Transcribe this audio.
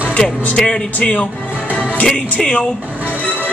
Get him. Stare at him, Tim. Get him, Tim.